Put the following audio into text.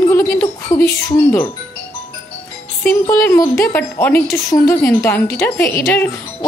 গুলো কিন্তু খুবই সুন্দর, সিম্পলের মধ্যে, বাট অনেকটা সুন্দর কিন্তু আংটিটা। ভাই, এটার।